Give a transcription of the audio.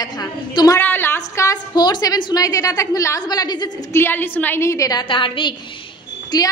था। तुम्हारा लास्ट का 4 7 सुनाई दे रहा था, लेकिन लास्ट वाला डिजिट क्लियरली सुनाई नहीं दे रहा था। हार्दिक, क्लियर।